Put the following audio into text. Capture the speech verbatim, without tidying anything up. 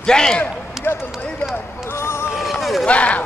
Damn! You got the layback. Oh. Wow.